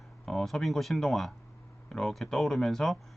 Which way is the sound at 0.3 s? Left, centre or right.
Centre.